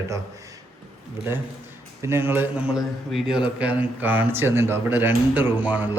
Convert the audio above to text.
കേട്ടോ ഇവിടെ. പിന്നെ നമ്മൾ വീഡിയോയിലൊക്കെ കാണിച്ചു തന്നിട്ടുണ്ടാവും. ഇവിടെ രണ്ട് റൂമാണുള്ളത്.